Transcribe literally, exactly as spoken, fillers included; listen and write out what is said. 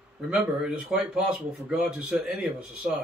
Remember, it is quite possible for God to set any of us aside.